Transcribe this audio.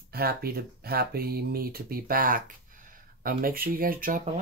Happy me to be back. Make sure you guys drop a like.